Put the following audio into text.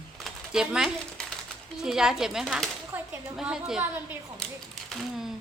เจ็บไหม ฉีดยาเจ็บไหมคะ ไม่ค่อยเจ็บแล้ว ไม่ค่อยเจ็บ เพราะว่ามันเป็นของเล่น อืม